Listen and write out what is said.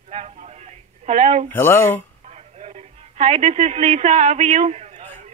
Hello. Hello. Hi, this is Lisa. How are you?